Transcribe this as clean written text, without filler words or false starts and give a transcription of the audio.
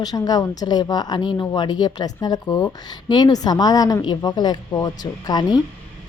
సంతోషంగా ఉంచలేవా అని నువ్వు అడిగే ప్రశ్నలకు నేను సమాధానం ఇవ్వలేకపోవచ్చు. కానీ.